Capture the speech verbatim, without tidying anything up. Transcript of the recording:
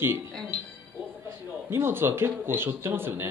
荷物は結構背負ってますよね。